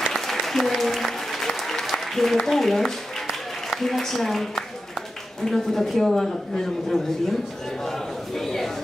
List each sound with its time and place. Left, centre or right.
0.1 s applause: centre
3.3 s a sound: centre
5.4 s a woman's voice: centre
8.4 s a woman's voice: centre